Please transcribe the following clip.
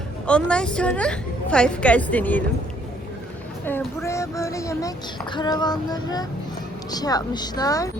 Ondan sonra Five Guys deneyelim. Buraya böyle yemek karavanları şey yapmışlar.